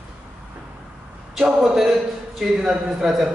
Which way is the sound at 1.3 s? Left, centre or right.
Centre.